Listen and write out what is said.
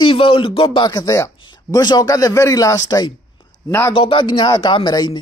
If I will go back there, ngũcoka the very last time na ngoka nginya haha kamera-inĩ.